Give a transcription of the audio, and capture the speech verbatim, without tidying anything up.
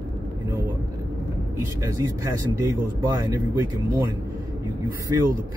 You know, each as each passing day goes by and every waking morning, you, you feel the